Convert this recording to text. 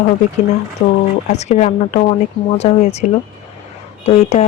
হবে কিনা। তো আজকের রান্নাটাও অনেক মজা হয়েছিল। তো এটা।